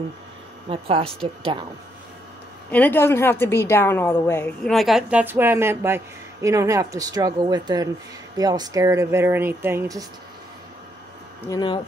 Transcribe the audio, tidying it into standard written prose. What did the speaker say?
My plastic down. And it doesn't have to be down all the way. You know, like that's what I meant by you don't have to struggle with it and be all scared of it or anything. Just, you know,